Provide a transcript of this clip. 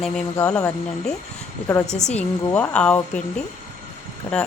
ఏమేమి కావాలో అవన్నీ అండి. ఇక్కడ వచ్చేసి ఇంగువ, ఆవపిండి, ఇక్కడ.